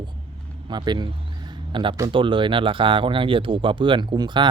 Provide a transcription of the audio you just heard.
มาเป็น อันดับต้นๆเลยนะ ราคาค่อนข้างที่จะถูกกว่าเพื่อนคุ้มค่า